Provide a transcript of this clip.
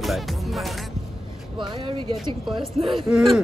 Why are we getting personal?